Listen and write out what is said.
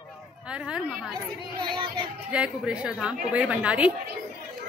हर हर महादेव, जय कुबेरेश्वर धाम, कुबेर भंडारी।